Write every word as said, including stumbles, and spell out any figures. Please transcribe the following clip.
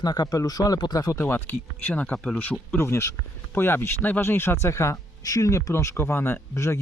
Na kapeluszu, ale potrafią te łatki się na kapeluszu również pojawić. Najważniejsza cecha: silnie prążkowane brzegi.